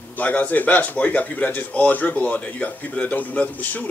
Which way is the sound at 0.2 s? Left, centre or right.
Left.